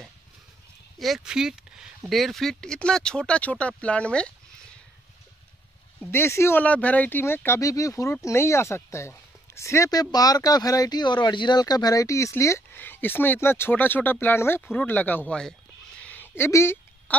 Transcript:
1 feet 1.5 feet इतना छोटा छोटा प्लांट में देसी वाला वैरायटी में कभी भी फ्रूट नहीं आ सकता है। सिर्फ ये बाहर का वैरायटी और ओरिजिनल का वैरायटी, इसलिए इसमें इतना छोटा छोटा प्लांट में फ्रूट लगा हुआ है। ये भी।